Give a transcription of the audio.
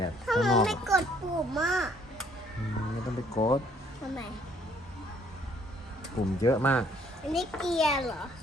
ด ทำไม ข้างนอก ไม่กดปุ่มอ่ะ ไม่ต้องไปกด ทำไม ปุ่มเยอะมาก อันนี้เกียร์เหรอ?